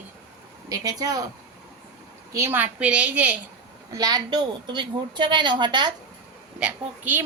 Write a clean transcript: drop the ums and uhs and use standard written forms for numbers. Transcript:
দেখেছো কি মারপিট। এই যে লাড্ডু, তুমি ঘুরছো কেন হঠাৎ? দেখো কি।